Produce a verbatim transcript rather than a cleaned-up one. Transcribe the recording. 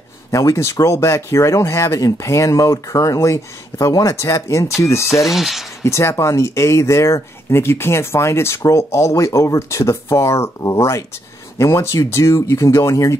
Now we can scroll back here. I don't have it in pan mode currently. If I want to tap into the settings, you tap on the A there, and if you can't find it, scroll all the way over to the far right. And once you do, you can go in here. You